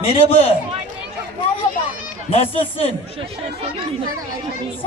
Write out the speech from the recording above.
Merhaba. Merhaba. Nasılsın?